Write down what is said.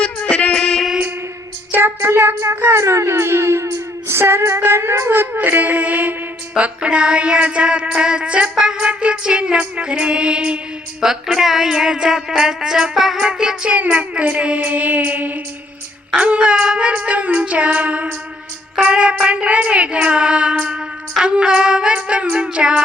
उतरे, चपला करुली सरकन उतरे, पकडाया जाताच पाहतीचे नखरे, पकडाया जाताच पाहतीचे नखरे. अंगावर तुमच्या काळ्या पांढऱ्या रेघा, अंगावर तुमच्या.